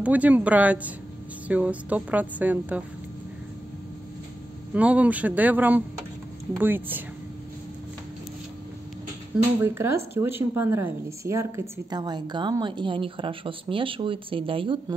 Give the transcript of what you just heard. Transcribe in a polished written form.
Будем брать все, 100%. Новым шедевром быть. Новые краски очень понравились. Яркая цветовая гамма, и они хорошо смешиваются и дают.